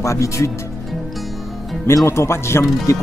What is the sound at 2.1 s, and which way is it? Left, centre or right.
Speech, left.